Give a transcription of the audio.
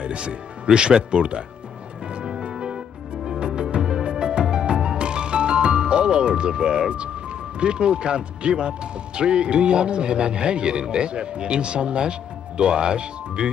Dairesi. Rüşvet burada. All over the world, people can't give up three Dünyanın hemen her yerinde insanlar doğar, büyür.